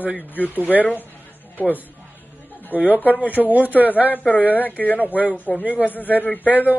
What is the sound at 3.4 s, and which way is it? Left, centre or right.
Speech, left.